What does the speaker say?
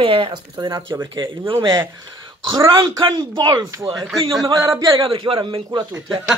Aspettate un attimo perché il mio nome è Krankenwolf, e quindi non mi fate arrabbiare, raga, perché guarda mi inculo a tutti, eh.